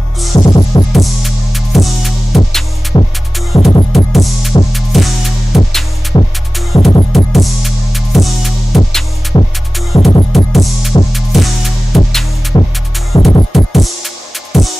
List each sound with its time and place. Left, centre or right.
0.2 s music: centre